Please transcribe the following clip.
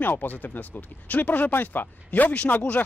Miało pozytywne skutki. Czyli proszę Państwa, Jowisz na górze,